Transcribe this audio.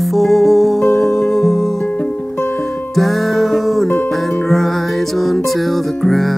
Fall down and rise until the ground.